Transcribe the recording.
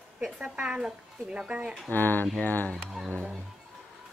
Huyện Sapa là tỉnh Lào Cai ạ. À thế à.